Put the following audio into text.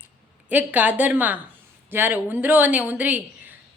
એક ગાદરમાં જ્યારે ઉંદરો અને ઉંદરી.